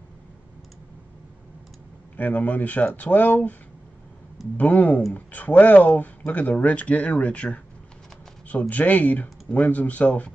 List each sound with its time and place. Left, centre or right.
2.1 s speech: left
4.6 s speech: left